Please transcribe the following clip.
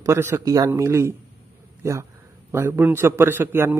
Sepersekian mili ya, walaupun sepersekian.